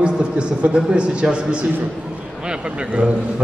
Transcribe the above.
Выставке СФДП сейчас висит. Ну, я побегаю.